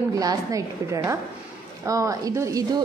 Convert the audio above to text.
ಗ್ಲಾಸ್ನ ಇಟ್ಬಿಡೋಣ. ಇದು.